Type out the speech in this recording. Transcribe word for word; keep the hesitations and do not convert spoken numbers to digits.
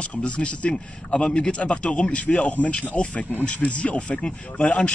Kommen, das ist nicht das Ding. Aber mir geht's einfach darum, ich will ja auch Menschen aufwecken und ich will sie aufwecken, weil anscheinend